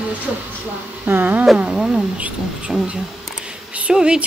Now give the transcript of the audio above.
А, вон оно что, в чем дело. Все, видите.